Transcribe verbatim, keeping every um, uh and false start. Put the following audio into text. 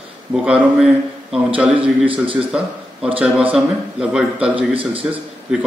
बोकारो में उनचालीस degree Celsius था और चाईबासा में लगभग इकतालीस degree Celsius record.